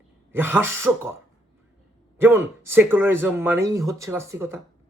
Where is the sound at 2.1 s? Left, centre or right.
Centre.